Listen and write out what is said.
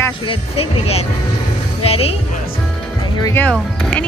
Gosh, we got to sing it again. Ready? Yes. All right, here we go.